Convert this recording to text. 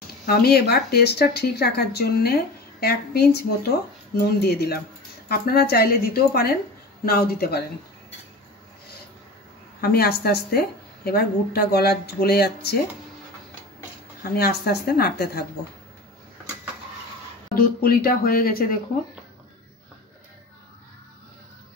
আমি এবার টেস্টটা ঠিক রাখার জন্যে 1 পিঞ্চ মতো নুন দিয়ে দিলাম। আপনারা চাইলে দিতেও পারেন, নাও দিতে পারেন। আমি আস্তে আস্তে এবার গুড়টা গলে যাচ্ছে, আমি আস্তে আস্তে নাড়তে থাকবো। দুধ পুলিটা হয়ে গেছে দেখুন।